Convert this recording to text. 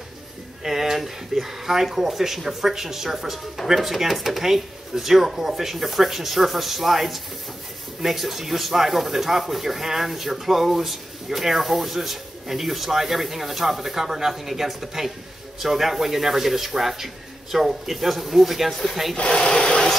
And the high coefficient of friction surface grips against the paint. The zero coefficient of friction surface slides, makes it so you slide over the top with your hands, your clothes, your air hoses, and you slide everything on the top of the cover, nothing against the paint. So that way you never get a scratch. So it doesn't move against the paint, it doesn't give you any